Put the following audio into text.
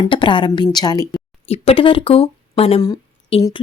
వంట ప్రారంభించాలి. ఇప్పటి వరకు మనం ఇంట్లో